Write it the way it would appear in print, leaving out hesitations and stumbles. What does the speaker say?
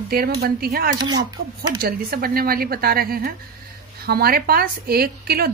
देर में बनती है। आज हम आपको बहुत जल्दी से बनने वाली बता रहे हैं। हमारे पास 1 किलो।